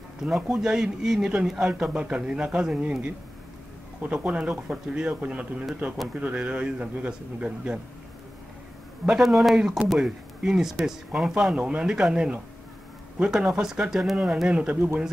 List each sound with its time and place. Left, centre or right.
0.2 s speech: centre
1.7 s a man's voice: centre
9.0 s a man's voice: centre
11.5 s speech: centre